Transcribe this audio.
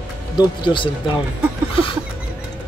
Don't put yourself down.